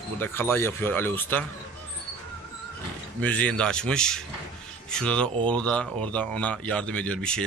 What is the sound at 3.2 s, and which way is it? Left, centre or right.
A man's voice, centre.